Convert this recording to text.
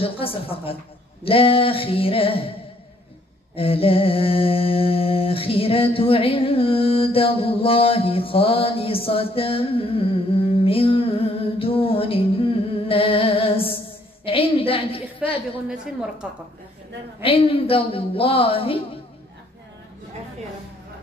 القصر فقط. الآخرة، الآخرة عند الله خالصة من دون الناس. عند إخفاء بغنة مرققة. عند الله.